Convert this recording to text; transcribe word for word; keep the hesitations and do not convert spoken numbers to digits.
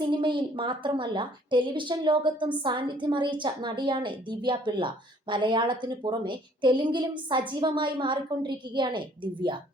സിനിമയിൽ മാത്രമല്ല, ടെലിവിഷൻ ലോകത്തും സാന്നിധ്യമറിയിച്ച നടിയാണ് ദിവ്യ പിള്ള. മലയാളത്തിനു പുറമെ തെലുങ്കിലും സജീവമായി മാറിക്കൊണ്ടിരിക്കുകയാണ് ദിവ്യ.